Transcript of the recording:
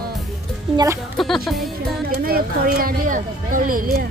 Nhà là. Cái này Korea đi, Korea.